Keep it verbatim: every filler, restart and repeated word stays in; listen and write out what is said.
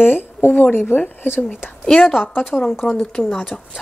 오버립을 해줍니다. 이래도 아까처럼 그런 느낌 나죠?